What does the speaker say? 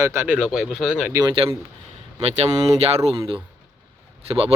Tak adalah koyak besar sangat. Dia macam jarum tu. Sebab.